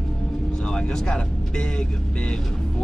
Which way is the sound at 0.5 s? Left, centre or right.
Left.